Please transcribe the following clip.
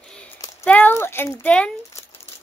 Fell and then.